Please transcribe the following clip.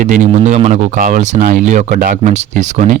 దీనికి ముందుగా మనకు కావాల్సిన ఇల్లు యొక్క డాక్యుమెంట్స్ తీసుకొని.